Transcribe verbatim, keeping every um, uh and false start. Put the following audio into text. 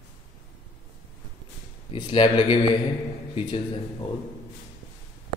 ये स्लैब लगे हुए हैं, switches and all.